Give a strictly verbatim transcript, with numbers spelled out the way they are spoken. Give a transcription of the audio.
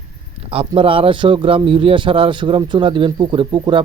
আপনারা আড়াইশো গ্রাম ইউরিয়া সার, আড়াইশো গ্রাম চুনা দিবেন পুকুরে। পুকুরে।